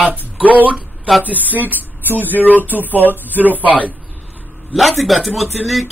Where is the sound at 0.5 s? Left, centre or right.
Right.